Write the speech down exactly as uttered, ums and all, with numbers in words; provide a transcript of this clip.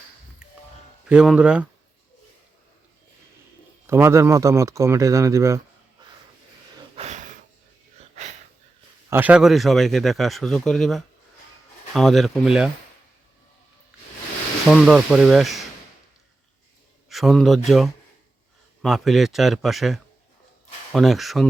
প্রিয় বন্ধুরা, তোমাদের মতামত কমেন্টে জানিয়ে দিবা। আশা করি সবাইকে দেখার সুযোগ করে দিবা। আমাদের কুমিল্লা সুন্দর পরিবেশ, সৌন্দর্য, মাহফিলের চারপাশে অনেক সুন্দর।